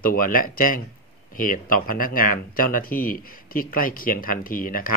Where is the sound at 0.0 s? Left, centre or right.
Left.